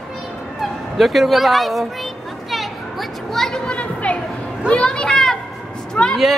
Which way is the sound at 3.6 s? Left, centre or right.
Left.